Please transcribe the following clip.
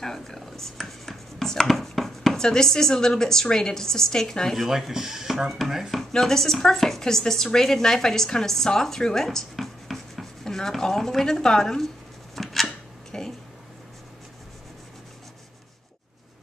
How it goes. So this is a little bit serrated. It's a steak knife. Would you like a sharper knife? No, this is perfect because the serrated knife, I just kind of saw through it and not all the way to the bottom. Okay.